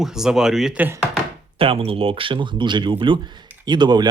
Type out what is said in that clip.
Заварюєте темну локшину, дуже люблю, і додаєте.